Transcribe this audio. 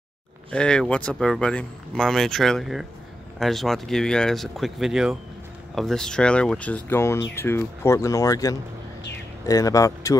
Hey, what's up everybody? Mamitrailer here. I just wanted to give you guys a quick video of this trailer, which is going to Portland, Oregon in about 2